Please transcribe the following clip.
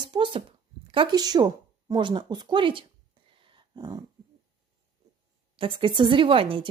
Способ, как еще можно ускорить, так сказать, созревание этих.